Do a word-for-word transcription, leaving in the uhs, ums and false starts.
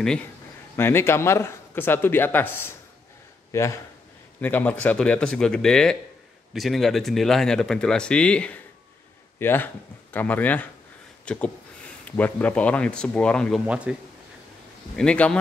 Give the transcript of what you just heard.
Ini. Nah, ini kamar ke satu di atas. Ya. Ini kamar ke satu di atas juga gede. Di sini nggak ada jendela, hanya ada ventilasi. Ya, kamarnya cukup buat berapa orang itu, sepuluh orang juga muat sih. Ini kamar.